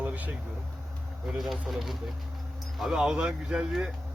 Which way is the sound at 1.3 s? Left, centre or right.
Centre.